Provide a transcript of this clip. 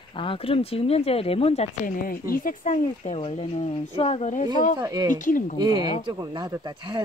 아, 그럼 지금 현재 레몬 자체는 이 색상일 때 원래는 수확을 해서 예. 익히는 건가요? 예, 조금 놔뒀다. 자연.